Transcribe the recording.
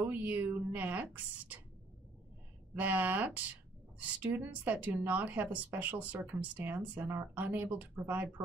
You next that students that do not have a special circumstance and are unable to provide